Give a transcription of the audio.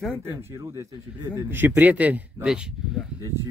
Suntem și rude, suntem și prieteni. Și prieteni? Da. Deci.